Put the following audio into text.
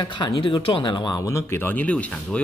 看你这个状态的话，我能给到你6000左右。